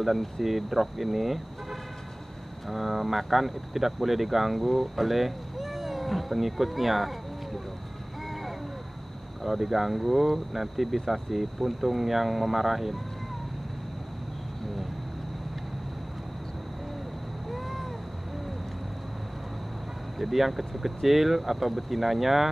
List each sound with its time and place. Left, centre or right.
0.0 s speech: centre
9.4 s speech: centre
17.5 s a sound: centre
20.2 s speech: centre